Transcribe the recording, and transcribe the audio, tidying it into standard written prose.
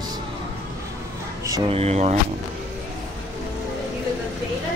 Show you around.